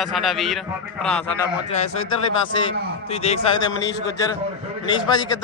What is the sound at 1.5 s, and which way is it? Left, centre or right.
Speech, left.